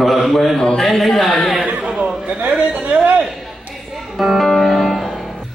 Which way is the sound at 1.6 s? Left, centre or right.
Right.